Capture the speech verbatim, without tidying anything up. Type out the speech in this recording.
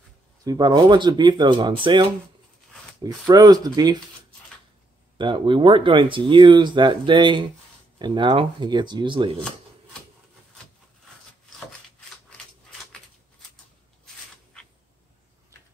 So we bought a whole bunch of beef that was on sale. We froze the beef that we weren't going to use that day, and now it gets used later.